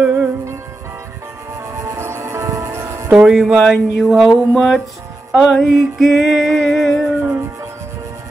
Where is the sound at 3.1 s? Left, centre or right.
Centre.